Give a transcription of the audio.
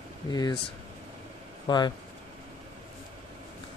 Is 5.